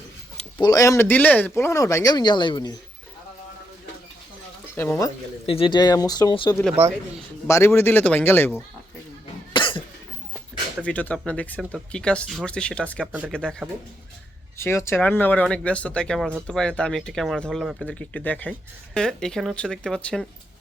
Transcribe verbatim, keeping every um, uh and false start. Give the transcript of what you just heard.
পোলা এমনি দিলে পোলা না ভাঙ্গা ভাঙ্গা হালাইব নি। এ মামা, এই যেটা মুসরে মুসরে দিলে বাড়ি বুড়ি দিলে তো ভাঙ্গা লাইব। তো ভিডিও তো আপনারা দেখছেন, তো কি কাজ ধরছি সেটা আজকে আপনাদেরকে দেখাবো। সে হচ্ছে রান্নাবারে অনেক ব্যস্ত, তাই ক্যামেরা ধরতে পারে, তা আমি একটা ক্যামেরা ধরলাম, আপনাদেরকে একটু দেখাই। এখানে হচ্ছে দেখতে পাচ্ছেন।